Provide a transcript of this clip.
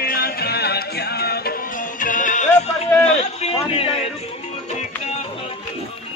ए परे पानी।